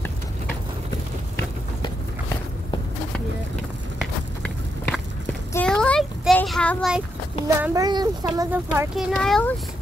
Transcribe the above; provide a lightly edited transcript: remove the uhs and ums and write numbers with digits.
Do they have numbers in some of the parking aisles?